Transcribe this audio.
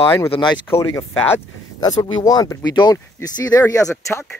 With a nice coating of fat. That's what we want, but we don't. You see there, he has a tuck.